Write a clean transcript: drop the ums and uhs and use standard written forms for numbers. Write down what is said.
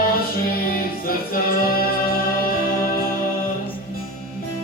Наших серцях.